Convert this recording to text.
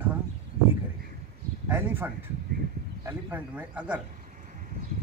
हम ये करेंगे। एलिफेंट में अगर।